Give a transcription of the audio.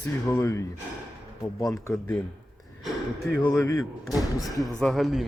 Цій голові по банк 1. По тій голові пропусків взагалі.